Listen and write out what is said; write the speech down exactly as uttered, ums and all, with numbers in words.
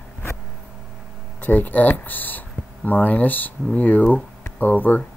Take x minus mu over